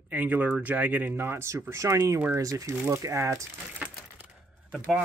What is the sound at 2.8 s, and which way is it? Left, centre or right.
Speech, right.